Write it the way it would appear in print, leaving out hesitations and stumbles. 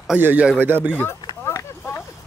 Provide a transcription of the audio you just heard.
Ai, ai, ai, vai dar briga.